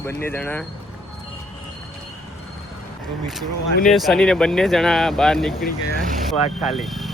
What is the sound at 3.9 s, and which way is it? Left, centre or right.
Speech, centre.